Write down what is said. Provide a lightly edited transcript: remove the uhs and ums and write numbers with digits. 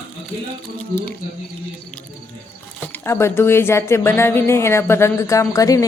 આ બધું એ જાતે બનાવીને એના પર રંગકામ કરીને.